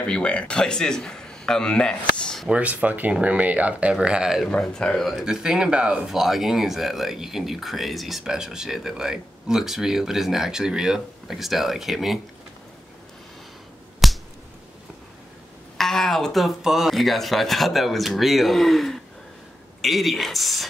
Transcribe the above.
Everywhere. Place is a mess. Worst fucking roommate I've ever had in my entire life. The thing about vlogging is that like you can do crazy special shit that like looks real but isn't actually real. Like Estelle like hit me. Ow, what the fuck? You guys probably thought that was real. Idiots.